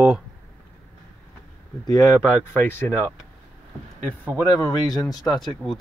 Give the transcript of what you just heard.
With the airbag facing up. If for whatever reason Static will